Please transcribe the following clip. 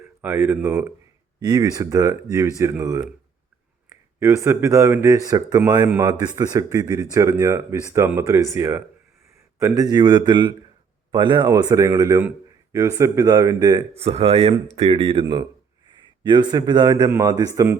ആയിരുന്നു ഈ വിശുദ്ധ ജീവിച്ചിരുന്നത്. യൗസേപ്പിതാവിന്റെ ശക്തമായ മാധ്യസ്ഥ ശക്തി തിരിച്ചറിഞ്ഞ വിശുദ്ധ അമ്മത്രേസ്യ തന്റെ ജീവിതത്തിൽ പല അവസരങ്ങളിലും യൗസേപ്പിതാവിന്റെ സഹായം തേടിയിരുന്നു. യൗസേപ്പിതാവിന്റെ മാധ്യസ്ഥം.